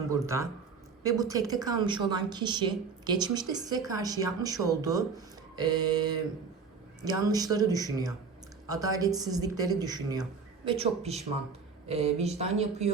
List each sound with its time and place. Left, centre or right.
0.1 s a woman's voice: centre